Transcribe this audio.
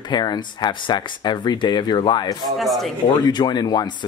Parents have sex every day of your life. Disgusting. Or you join in once to